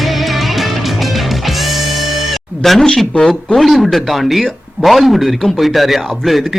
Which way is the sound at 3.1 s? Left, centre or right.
Left.